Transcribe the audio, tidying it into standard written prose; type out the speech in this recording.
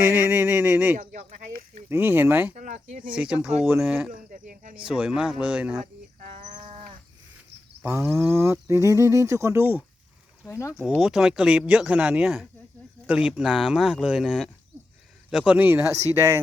นี่นี่นี่นี่นี่ หยอกๆนะคะ FC นี่เห็นไหม สำหรับคลิปนี้ สีชมพูนะฮะ ก็ขอจบคลิปลงแต่เพียงเท่านี้ สวยมากเลยนะครับ สวัสดีค่ะ ป๊าดนี่นี่นี่นี่ทุกคนดู สวยเนาะ โอ้ทำไมกลีบเยอะขนาดเนี้ยกลีบหนามากเลยนะฮะ แล้วก็นี่นะฮะสีแดง